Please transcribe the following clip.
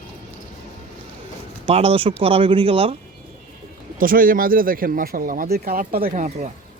পাটা দর্শক করা বেগুনি কালার। দর্শক এই যে মাদিরা দেখেন মাশাআল্লাহ, মাদির কালারটা দেখেন আপনারা।